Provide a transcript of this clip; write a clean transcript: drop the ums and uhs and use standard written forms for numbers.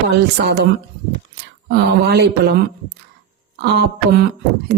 பால் சாதம், வாழைப்பழம், ஆப்பம்.